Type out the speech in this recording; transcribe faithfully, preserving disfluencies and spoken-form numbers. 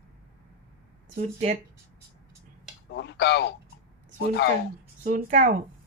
ศูนย์เจ็ด ศูนย์เก้า ศูนย์เก้าศูนย์เก้า